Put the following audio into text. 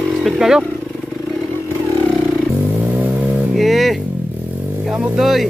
Speed kayo. Sige. Kamot doy.